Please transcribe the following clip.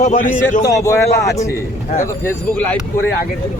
পুলিশের তো অবহেলা আছে, এটা তো ফেসবুক লাইভ করে আগের দিন।